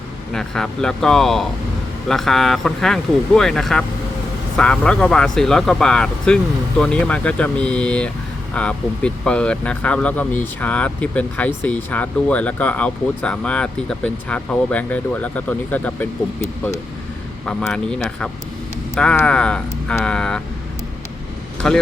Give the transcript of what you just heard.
นะครับ แล้วก็ ราคาค่อนข้างถูกด้วยนะครับ 300 กว่าบาท 400 กว่าบาท ซึ่งตัวนี้มันก็จะมี ปุ่มปิดเปิดนะครับ แล้วก็มีชาร์จที่เป็น Type C ชาร์จด้วย แล้วก็ Output สามารถที่จะเป็นชาร์จ power bank ได้ด้วย แล้วก็ตัวนี้ก็จะเป็นปุ่มปิดเปิด ประมาณนี้นะครับ ถ้า เขาเรียก